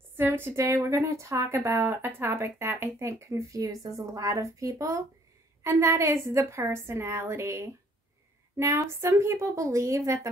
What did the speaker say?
So today we're going to talk about a topic that I think confuses a lot of people, and that is the personality. Now, some people believe that the